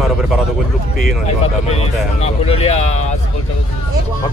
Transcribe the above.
Ero preparato quel luppino, dico vabbè, me lo tengo. No, quello lì ha svoltato tutto. Ma